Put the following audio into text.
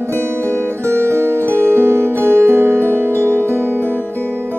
(no speech)